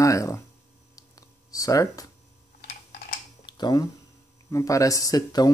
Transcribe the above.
Ela, certo? Então, não parece ser tão